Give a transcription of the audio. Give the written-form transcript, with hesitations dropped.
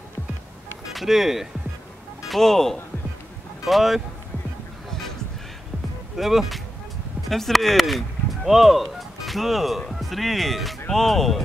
3, 4, 5, 7. 햄스트링. 1, 2, 3, 4.